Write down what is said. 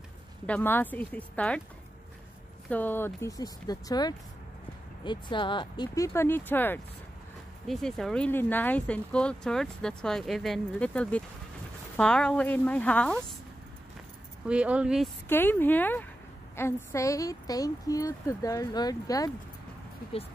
The mass is start. So this is the church. It's a Epiphany Church. This is a really nice and cool church. That's why even a little bit far away in my house, we always came here and say thank you to the Lord God, because